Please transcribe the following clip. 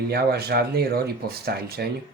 Miała żadnej roli powstańczej.